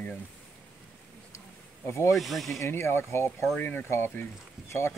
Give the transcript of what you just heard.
Again. Avoid drinking any alcohol, partying, or coffee. Chocolate.